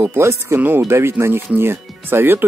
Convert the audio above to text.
Пластика, но давить на них не советую.